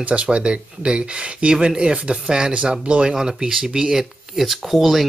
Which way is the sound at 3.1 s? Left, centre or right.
Right.